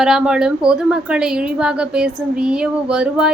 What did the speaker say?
வராமலும் பொதுமக்களை இழிவாக பேசும் விஏஓ வருவாய்.